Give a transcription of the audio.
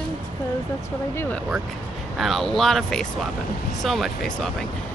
Because that's what I do at work. And a lot of face swapping. So much face swapping.